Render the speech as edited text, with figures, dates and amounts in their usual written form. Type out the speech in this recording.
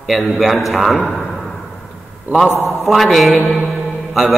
In Vientiane. Last Friday, I